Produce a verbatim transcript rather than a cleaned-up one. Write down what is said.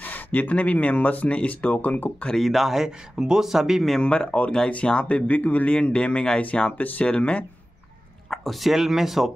जितने भी मेंबर्स ने इस टोकन को खरीदा है वो सभी मेंबर और गाइस यहाँ पे big billion day में गाइस यहाँ पे सेल में सेल में शॉप।